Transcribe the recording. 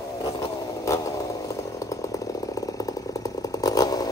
(no speech)